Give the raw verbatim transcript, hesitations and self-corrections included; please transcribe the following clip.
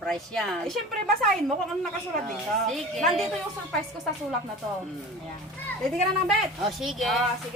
Surprise yan. Eh, syempre, basahin mo kung ano nakasulat Ah, dito. sige. Nandito yung surprise ko sa sulat na to. Mm. Ayan. Ready ka na ng bet? O, sige. Ah, sige.